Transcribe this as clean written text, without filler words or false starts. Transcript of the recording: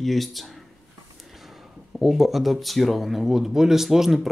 Есть. Оба адаптированы. Вот, более сложный.